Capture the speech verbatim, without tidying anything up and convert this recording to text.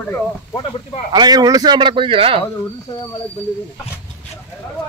ಅಲ್ಲ, ಏನು ಉರುಳು ಸೇವೆ ಮಾಡಕ್ ಬಂದಿದ್ದೀರಾ? ಹೌದು, ಉರುಳು ಸೇವೆ ಮಾಡಕ್ ಬಂದಿದ್ದೀನಿ.